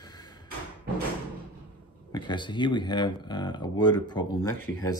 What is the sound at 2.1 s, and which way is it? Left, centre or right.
Speech, centre.